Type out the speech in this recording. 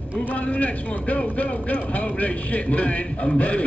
Move on to the next one. Go, go, go. Holy shit, man. I'm burning.